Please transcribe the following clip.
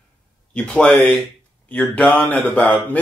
You play, you're done at about